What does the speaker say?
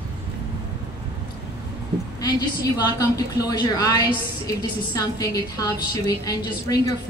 And just you're welcome to close your eyes if this is something that helps you with, and just bring your